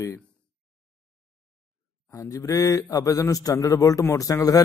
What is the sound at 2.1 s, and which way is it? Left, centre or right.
Speech, left.